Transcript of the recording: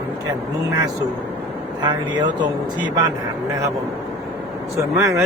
อนแก่นมุ่งหน้าสู่ ทางเลี้ยวตรงที่บ้านหันนะครับผม ส่วนมากแล้ว